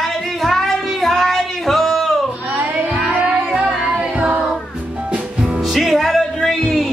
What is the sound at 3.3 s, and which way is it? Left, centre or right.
Music, right.